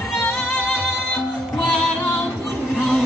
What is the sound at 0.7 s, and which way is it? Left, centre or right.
Music, centre.